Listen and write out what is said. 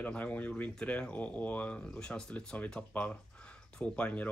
Den här gången gjorde vi inte det och då känns det lite som vi tappar 2 poäng idag.